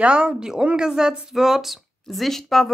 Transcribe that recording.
Ja, die umgesetzt wird, sichtbar wird.